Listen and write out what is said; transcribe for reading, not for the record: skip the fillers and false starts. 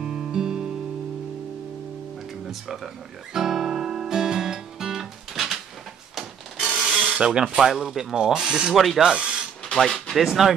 Not convinced about that note yet. So we're going to play a little bit more. This is what he does. Like, there's no